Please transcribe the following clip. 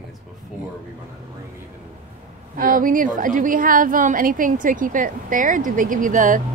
Before we run out of room, even. We need. Do we have anything to keep it there? Did they give you the?